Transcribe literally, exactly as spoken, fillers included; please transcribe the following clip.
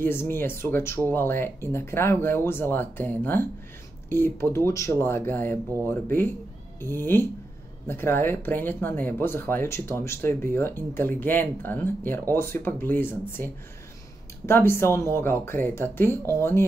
Zmije su ga čuvale i na kraju ga je uzela Atena i podučila ga je borbi i na kraju je prenijet na nebo zahvaljujući tome što je bio inteligentan, jer ovo su ipak blizanci. Da bi se on mogao kretati, on je